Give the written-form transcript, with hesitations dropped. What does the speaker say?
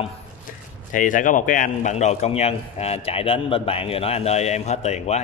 Thì sẽ có một cái anh bận đồ công nhân chạy đến bên bạn rồi nói: anh ơi em hết tiền quá.